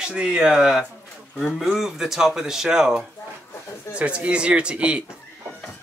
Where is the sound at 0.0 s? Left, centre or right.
Centre.